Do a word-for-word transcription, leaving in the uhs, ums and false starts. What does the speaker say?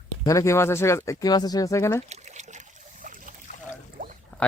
এখানে কি মাছ এসে গেছে? কি মাছ এসে গেছে এখানে?